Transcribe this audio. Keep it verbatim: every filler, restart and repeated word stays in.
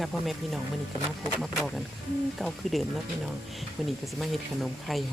ค่ะพ่อแม่พี่น้องมื้อนี้ก็มาพบมาพ้อกันคือเก่าคือเดิมเนาะพี่น้องมื้อนี้ก็สิมาเฮ็ดขนมไข่